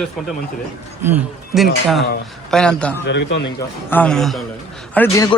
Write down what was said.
చేసుకుంటే మంచిది. దీనికి పైన అంతా జరుగుతుంది ఇంకా. అవునా? అంటే దీనికి.